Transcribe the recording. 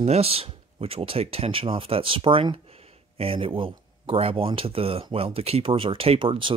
This, which will take tension off that spring, and it will grab onto the, well, the keepers are tapered so